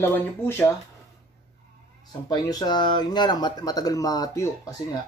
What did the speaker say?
Lawan nyo po siya. Sampay nyo sa, yun nga lang, matagal matuyo kasi nga.